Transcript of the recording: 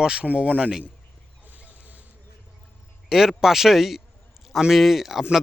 সম্ভাবনা নেই। এর পাশেই আমি আপনাদের।